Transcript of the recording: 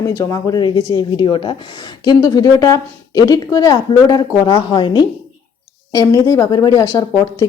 আমি জমা করে রেখেছি এই ভিডিওটা, কিন্তু ভিডিওটা এডিট করে আপলোড আর করা হয়নি। এমনিতেই বাপের বাড়ি আসার পর থেকে।